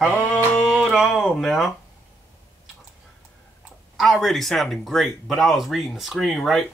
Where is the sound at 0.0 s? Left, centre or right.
Left.